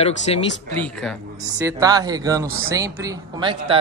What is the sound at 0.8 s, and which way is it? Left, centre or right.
Speech, centre.